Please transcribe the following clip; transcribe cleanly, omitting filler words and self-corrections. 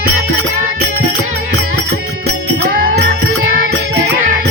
हो.